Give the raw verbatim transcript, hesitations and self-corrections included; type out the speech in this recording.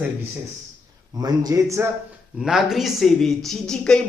Services म्हणजेच नागरी सेवेची जी काही.